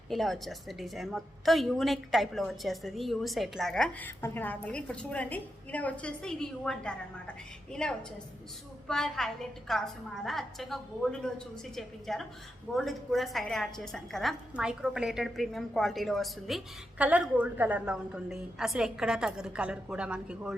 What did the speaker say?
ఇలా వచ్చేస్తుంది డిజైన్ మొత్తం యూనిక్ టైప్లో వచ్చేస్తుంది, you set లాగా మనకి నార్మల్గా. ఇప్పుడు చూడండి, ఇలా వచ్చేస్తే ఇది యూ అంటారనమాట. ఇలా వచ్చేస్తుంది. సూపర్ హైలైట్ కాసుమాల, అచ్చంగా గోల్డ్లో చూసి చేపించాను. గోల్డ్ కూడా సైడ్ యాడ్ చేశాను కదా. Micro plated premium క్వాలిటీలో వస్తుంది. కలర్ గోల్డ్ కలర్లో ఉంటుంది, అసలు ఎక్కడా తగ్గదు కలర్ కూడా మనకి గోల్డ్.